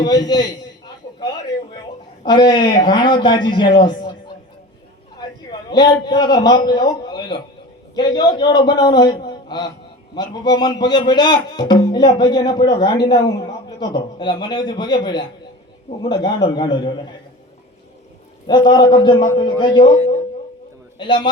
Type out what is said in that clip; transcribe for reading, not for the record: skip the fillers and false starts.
વહી જઈ. અરે ઘણો દાજી જેલો. લે પેલા તાર માપ લઈ આવો. લઈ લો. કે ગયો કેવડો બનાવવાનો હોય? હા, મારા પપ્પા મન પગે પડ્યા. એટલે પગે ન પડ્યો ગાંડી ના, હું માપ લેતો તો. એટલે મને બધી પગે પડ્યા. તું મોટા ગાંડો ને ગાંડો રહ્યો. લે. એ તારા કબજે માપ લઈ કે ગયો. એટલે.